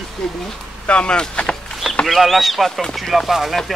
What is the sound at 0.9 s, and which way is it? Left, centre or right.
Speech, left.